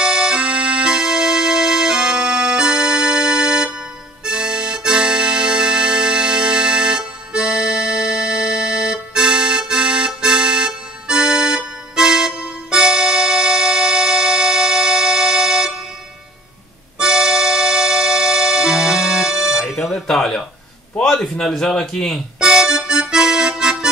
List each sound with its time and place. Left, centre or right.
0.0 s keyboard: centre
4.2 s accordion: centre
17.0 s music: centre
19.7 s alarm: centre
21.0 s a man's voice: centre
22.4 s music: centre